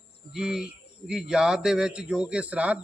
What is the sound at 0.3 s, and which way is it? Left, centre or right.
A man's voice, centre.